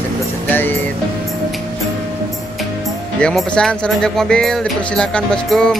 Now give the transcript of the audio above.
Proses jahit. Yang mau pesan sarung jok mobil dipersilakan bosku.